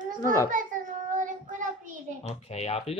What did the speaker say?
Non lo aspetta, non lo voglio ancora aprire. Ok, aprilo.